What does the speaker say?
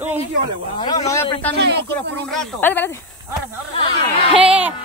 Yo le voy a prestar mis músculos por un rato. Espérate, espérate.